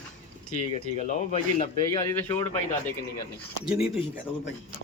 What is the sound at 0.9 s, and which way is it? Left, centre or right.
A man's voice, left.